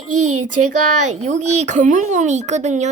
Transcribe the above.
제가 여기 검은 곰이 있거든요.